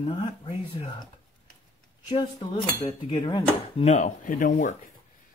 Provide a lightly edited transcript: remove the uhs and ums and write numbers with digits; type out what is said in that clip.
Not raise it up just a little bit to get her in there. No, it don't work.